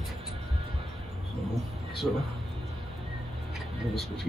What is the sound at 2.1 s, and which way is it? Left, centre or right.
Speech, centre.